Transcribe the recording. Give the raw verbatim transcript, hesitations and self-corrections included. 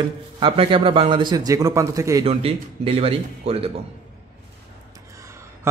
আপনাকে আমরা বাংলাদেশের যে কোনো প্রান্ত থেকে এই ড্রোনটি ডেলিভারি করে দেব।